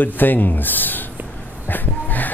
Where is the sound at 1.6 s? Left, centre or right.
Left.